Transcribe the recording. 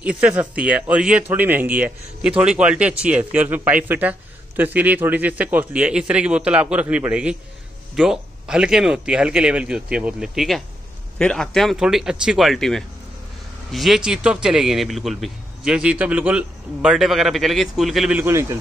इससे सस्ती है और ये थोड़ी महंगी है, ये थोड़ी क्वालिटी अच्छी है इसकी और इसमें पाइप फिट है तो इसके लिए थोड़ी सी इससे कॉस्टली है। इस तरह की बोतल आपको रखनी पड़ेगी जो हल्के में होती है, हल्के लेवल की होती है बोतलें, ठीक है। फिर आते हैं हम थोड़ी अच्छी क्वालिटी में। ये चीज़ तो अब चलेगी नहीं बिल्कुल भी, ये चीज़ तो बिल्कुल बर्थडे वगैरह पे चलेगी, स्कूल के लिए बिल्कुल नहीं चलती।